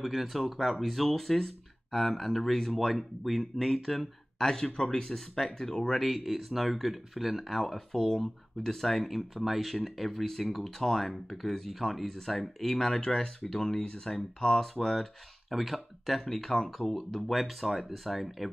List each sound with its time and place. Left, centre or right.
0.0 s speech: centre
4.4 s speech: centre
5.9 s speech: centre
7.4 s speech: centre
11.6 s speech: centre
12.7 s speech: centre
14.6 s speech: centre
15.5 s speech: centre
16.2 s speech: centre